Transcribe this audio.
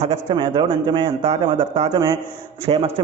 భగశ్చ మే ద్రవణం చ మే అంతా చ మే దత్తా చ మే క్షేమశ్చ.